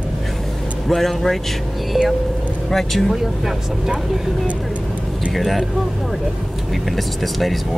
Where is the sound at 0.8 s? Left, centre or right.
Centre.